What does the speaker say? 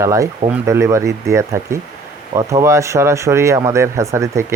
জেলায় home delivery দিয়ে থাকি, অথবা সরাসরি আমাদের হ্যাচারি থেকে।